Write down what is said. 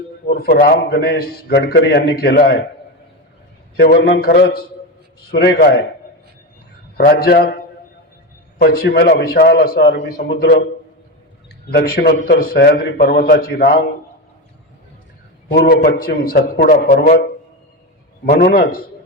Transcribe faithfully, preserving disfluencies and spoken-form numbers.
उर्फ राम गणेश गडकरी यांनी केलं आहे. हे वर्णन खरंच सुरेख आहे. राज्यात पश्चिमेला विशाल असा अरबी समुद्र, दक्षिणोत्तर सह्याद्री पर्वताची रांग, पूर्व पश्चिम सतपुडा पर्वत, म्हणूनच.